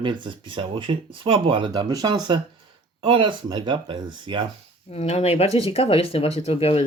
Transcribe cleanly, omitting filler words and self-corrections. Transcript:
Mielce spisało się słabo, ale damy szansę. Oraz Mega Pensja. No najbardziej ciekawa jestem właśnie tą.